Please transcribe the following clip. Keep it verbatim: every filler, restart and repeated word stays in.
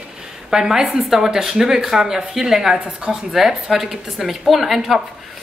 Weil meistens dauert der Schnibbelkram ja viel länger als das Kochen selbst. Heute gibt es nämlich Bohneneintopf.